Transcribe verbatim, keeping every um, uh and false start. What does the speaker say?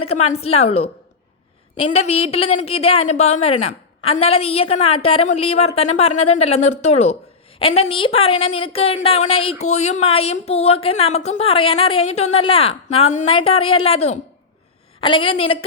നിനക്ക് മനസ്സിലാവുള്ളൂ. നിന്റെ വീട്ടിൽ നിനക്ക് ഇതേ അനുഭവം വരണം, എന്നാലേ നീയൊക്കെ നാട്ടുകാരെ മുന്നിൽ ഈ വർത്തമാനം പറഞ്ഞതുണ്ടല്ലോ നിർത്തുള്ളൂ. എന്താ നീ പറയണ നിനക്ക് ഉണ്ടാവണ ഈ കൂയും മായും പൂവൊക്കെ നമുക്കും പറയാൻ അറിയാഞ്ഞിട്ടൊന്നല്ല, നന്നായിട്ട് അറിയാലോ അതും. അല്ലെങ്കിൽ നിനക്ക്.